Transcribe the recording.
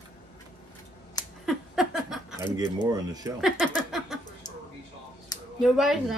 I can get more in the shell. The rice.